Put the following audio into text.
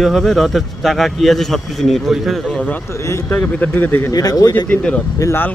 হবে, রথের চাকা কি আছে সবকিছু নিয়ে ওইখানে রথ এইটাকে ভিতর দিকে দেখে নিই। ওই যে তিনটে রথ, এই লাল।